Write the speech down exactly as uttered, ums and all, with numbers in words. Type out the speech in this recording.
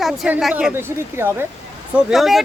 পাচ্ছেন দেখেন। বেশি বিক্রি হবে। সো তবে।